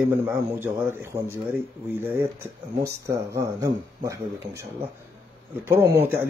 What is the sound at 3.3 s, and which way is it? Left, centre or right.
Speech, centre.